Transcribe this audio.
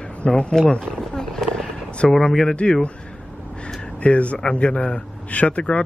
No, hold on. So what I'm gonna do is I'm gonna shut the garage.